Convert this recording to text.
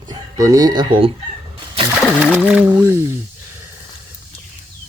ตัวนี้นะผม โอ้ย